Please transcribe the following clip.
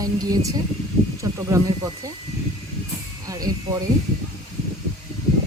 গিয়েছে চট্টগ্রামের পথে। আর এরপরে।